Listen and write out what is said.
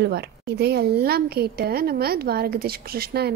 சொல்லுவார். இதையெல்லாம் கேட்டு நம்ம துவாரகதீஷ் கிருஷ்ணா.